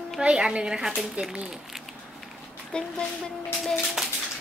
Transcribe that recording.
แล้วอีกอันหนึงนะคะเป็นเจนนี่ ตึ้งตึ้งตึ้งตึ้งตึ้ง